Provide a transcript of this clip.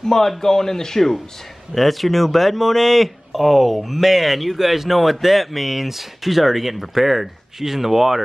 Mud going in the shoes. That's your new bed, Monet? Oh man, you guys know what that means. She's already getting prepared. She's in the water.